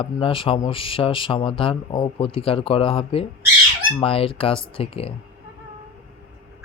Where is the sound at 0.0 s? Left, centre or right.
Centre.